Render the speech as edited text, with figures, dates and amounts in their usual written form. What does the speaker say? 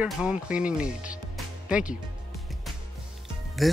Your home cleaning needs. Thank you. This